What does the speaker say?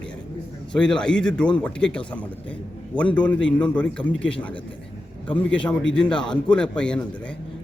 So ಇದರಲ್ಲಿ ಐದು drone ಒಟ್ಟಿಗೆ ಕೆಲಸ ಮಾಡುತ್ತೆ. ಒಂದು ಡ್ರೋನಿಂದ ಇನ್ನೊಂದು ಡ್ರೋನಿಗೆ ಕಮ್ಯುನಿಕೇಷನ್ ಆಗುತ್ತೆ. ಕಮ್ಯುನಿಕೇಷನ್ ಆಗ್ಬಿಟ್ಟು ಇದರಿಂದ ಅನುಕೂಲಪ್ಪ ಏನಂದರೆ.